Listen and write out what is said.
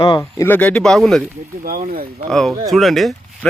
ఇంట్లో గడ్డి బాగున్నది. గడ్డి బాగున్నది. చూడండి.